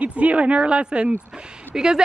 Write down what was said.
hates you in her lessons because